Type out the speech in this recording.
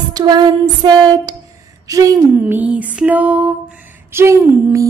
One said, "Ring me slow, ring me.